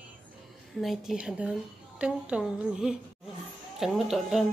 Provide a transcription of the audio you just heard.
Nighty ha dawn tawng tawng a ni hi. Kan mu tawh dawn.